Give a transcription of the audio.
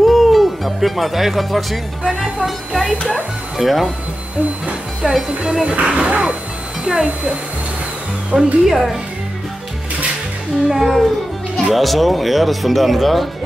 Oeh, nou, Pip maakt eigen attractie. Ik ben even aan het kijken. Ja. Kijk, dan kan ik wel kijken. Van hier naar... Daar zo, ja, dat is vandaan naar daar.